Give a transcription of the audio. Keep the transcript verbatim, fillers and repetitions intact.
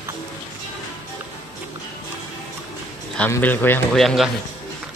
Sambil goyang-goyang kan.